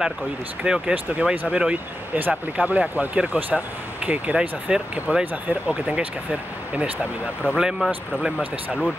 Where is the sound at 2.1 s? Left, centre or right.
Right.